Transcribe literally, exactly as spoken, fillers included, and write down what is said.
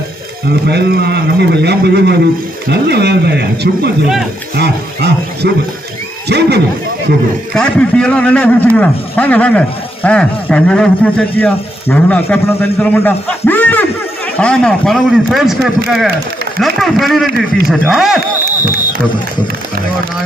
அந்த பையன் நம்ம என் பையன் மாதிரி நல்ல வேலை, சும்மா சொல்லுங்க. ஆ ஆ super super super. Coffee tea எல்லாம் நல்லா குடிச்சுக்கலாம். வாங்க வாங்க. ஆ தண்ணியெல்லாம் ஊற்றி வச்சாச்சியா? எவ்வளோ அக்கா பணம் தண்ணி தர மாட்டான். மீண்டும் ஆமா, பழங்குடி ஸ்போர்ட்ஸ் கிளப்புக்காக நம்பர் பன்னிரெண்டு T shirt. ஆ super super.